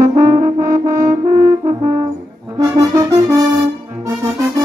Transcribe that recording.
(no speech)